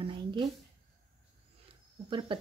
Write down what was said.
बनाएंगे। ऊपर।